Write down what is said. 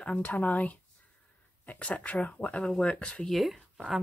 antennae, etc., whatever works for you. But I'm